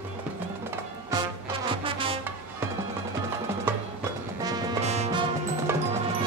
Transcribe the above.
(no speech)